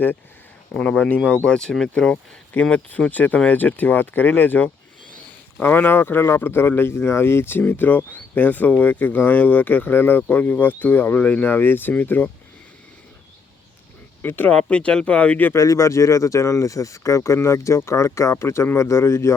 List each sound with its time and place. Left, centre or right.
0.8 s speech: centre
2.6 s speech: centre; by 7.6 s left
7.7 s speech: left
14.2 s speech: left
14.5 s speech: centre
15.5 s speech: left